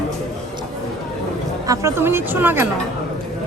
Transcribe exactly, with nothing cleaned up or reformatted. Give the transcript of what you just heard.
আফরা, তুমি নিচ্ছ না কেন?